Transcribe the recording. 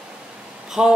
Paul.